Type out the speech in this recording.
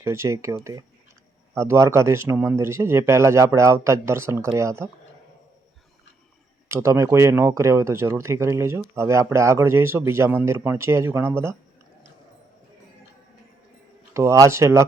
જે કયો તે. આ દ્વારકાધીશનું મંદિર છે, જે પહેલાં જ આપણે આવતા જ દર્શન કર્યા હતા. તો તમે કોઈએ ન કર્યા હોય તો જરૂરથી કરી લેજો. હવે આપણે આગળ જઈશું, બીજા મંદિર પણ છે હજુ ઘણા બધા. તો આ છે.